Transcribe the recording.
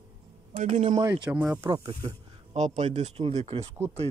Mai bine mai aici, mai aproape, că apa e destul de crescută, e